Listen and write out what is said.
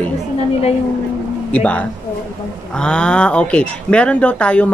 Gusto na nila yung Iba? Ganyan po, ibang Ah, okay. Meron daw tayo.